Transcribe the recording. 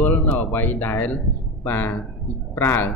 ល់នៅអ្វីដែលបាទប្រើ។